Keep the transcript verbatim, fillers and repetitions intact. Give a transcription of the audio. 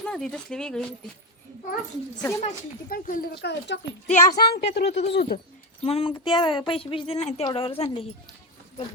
नव्हती तसली, वेगळी होती. ते असं अंगठ्यात होतच होतं, म्हणून मग त्या पैसे बिशे दिले नाही, तेवढ्यावरच आणले ही.